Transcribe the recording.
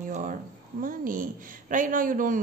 Your money. Right now you don't.